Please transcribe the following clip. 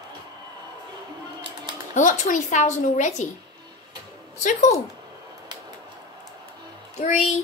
I got 20,000 already. So cool. 3,